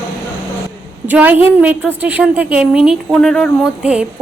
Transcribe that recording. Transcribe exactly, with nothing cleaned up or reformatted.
জয় Hind metro station থেকে minute পনেরোর মধ্যে।